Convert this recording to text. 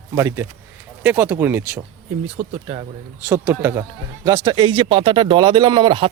বাড়িতে। এ কত করে নিচ্ছ? এমনি 70 টাকা করে এগুলো। 70 টাকা। গাছটা এই যে পাতাটা ডলা দিলাম না, আমার হাত।